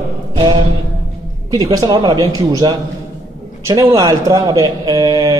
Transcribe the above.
Quindi questa norma l'abbiamo chiusa. Ce n'è un'altra, vabbè.